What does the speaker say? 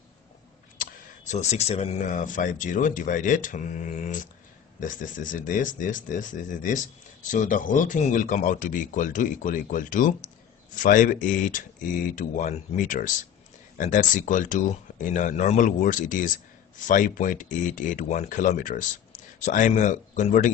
So 6750 divided this, this, this, this, this, this, this, this. So the whole thing will come out to be equal to 5881 meters, and that's equal to, in a normal words, it is 5.881 kilometers. So I am converting.